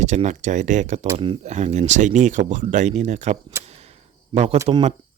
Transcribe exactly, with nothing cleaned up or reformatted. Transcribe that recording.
จะหนักใจแด้ก็ตอนหาเงินใช้หนี้เขาบ่ได้นี่นะครับ บ่าวข้าวต้มมัด